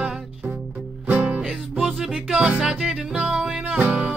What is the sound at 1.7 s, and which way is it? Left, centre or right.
Music, centre.